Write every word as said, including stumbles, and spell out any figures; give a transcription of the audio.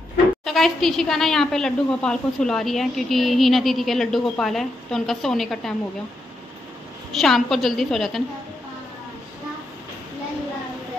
तो गाइस टीशिका ना यहाँ पे लड्डू गोपाल को सुला रही है, क्योंकि हीना दीदी के लड्डू गोपाल है तो उनका सोने का टाइम हो गया, शाम को जल्दी सो जाते हैं ना।